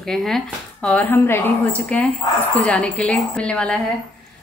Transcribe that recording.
हैं और हम रेडी हो चुके हैं स्कूल जाने के लिए। मिलने वाला है।